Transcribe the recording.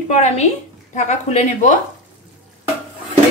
পর আমি ঢাকা খুলে নেব।